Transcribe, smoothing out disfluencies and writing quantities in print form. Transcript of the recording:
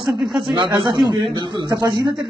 کِنۍ کھٔژٕے عزت یُن۔ بِلکُل۔ ژےٚ پَزی نہٕ تیٚلہِ۔